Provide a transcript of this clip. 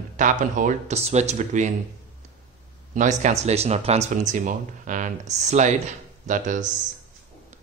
Tap and hold to switch between noise cancellation or transparency mode, and slide, that is